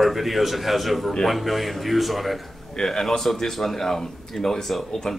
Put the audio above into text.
Our videos, it has over 1 million views on it. Yeah, and also this one, it's an open.